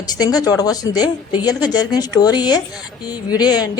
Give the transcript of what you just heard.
ఖచ్చితంగా చూడవలసిందే. రియల్గా జరిగిన స్టోరీయే ఈ వీడియో అండి.